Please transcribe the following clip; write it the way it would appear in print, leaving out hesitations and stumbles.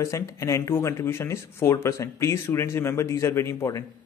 and N2O contribution is 4%. Please students remember, these are very important.